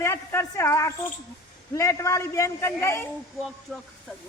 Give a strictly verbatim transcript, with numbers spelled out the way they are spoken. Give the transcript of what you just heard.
Set કરશે. હવે આ કોક ફ્લેટ વાળી બેન કન જઈ. હું કોક ચોક.